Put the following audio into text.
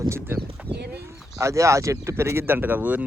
వచ్చిద్ది. అదే ఆ చెట్టు పెరిగిద్దంటగా ఊరిని.